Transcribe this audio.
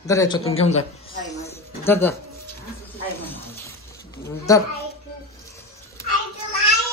धर, याच्यातून घेऊन जा. धर धर धर.